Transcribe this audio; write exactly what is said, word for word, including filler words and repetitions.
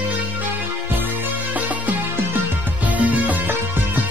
(no speech)